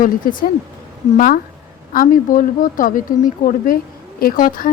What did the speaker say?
বলিতেছেন, মা, আমি বলবো তবে তুমি করবে, এ কথা।